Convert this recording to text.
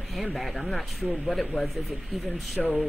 Handbag. I'm not sure what it was, if it even showed.